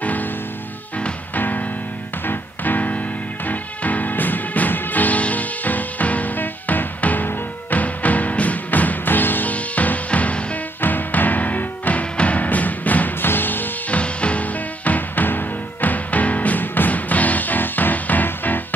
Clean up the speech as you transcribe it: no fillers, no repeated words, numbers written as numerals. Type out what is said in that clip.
(no speech)